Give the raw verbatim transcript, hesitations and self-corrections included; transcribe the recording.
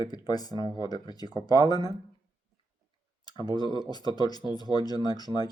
Підписана угода про ті копалини, або остаточно узгоджена, якщо навіть.